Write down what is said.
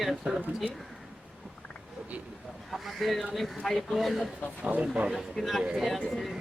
আসা উচিত। আমাদের অনেক ভাই বোন আজকে না খেয়ে আছে।